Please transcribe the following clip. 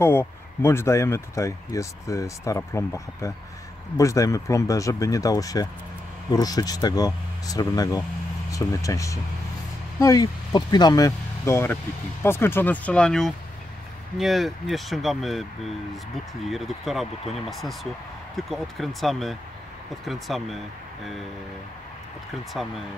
Koło, bądź dajemy, tutaj jest stara plomba HP, bądź dajemy plombę, żeby nie dało się ruszyć tego srebrnej części. No i podpinamy do repliki. Po skończonym strzelaniu nie ściągamy z butli reduktora, bo to nie ma sensu, tylko odkręcamy.